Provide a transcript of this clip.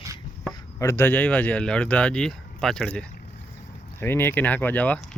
અડધા જ આવ્યા છે, એટલે અડધા હજી પાછળ છે. હવે એને એકને હાંકવા જવા.